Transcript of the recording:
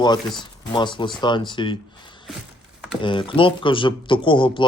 Масло станції. Кнопка вже такого плану.